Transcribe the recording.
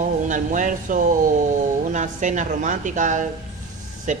Un almuerzo o una cena romántica se